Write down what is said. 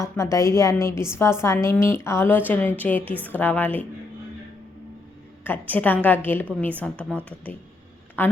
ఆత్మధైర్యాన్ని, విశ్వాసాన్ని మీ ఆలోచన నుంచే తీసుకురావాలి. ఖచ్చితంగా గెలుపు మీ సొంతమవుతుంది.